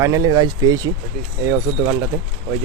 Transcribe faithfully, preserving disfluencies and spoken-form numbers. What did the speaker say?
Finally guys পেয়েছি এই ওষুধ দোকানটাতে। ওই।